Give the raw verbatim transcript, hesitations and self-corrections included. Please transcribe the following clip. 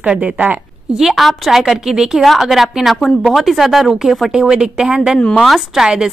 कर देता है। ये आप ट्राई करके देखिएगा। अगर आपके नाखून बहुत ही ज्यादा रूखे फटे हुए दिखते हैं then must try this.